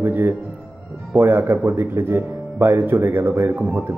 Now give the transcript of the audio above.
যে পরে আঁকার পর দেখলে যে বাইরে চলে গেল বা এরকম হতে।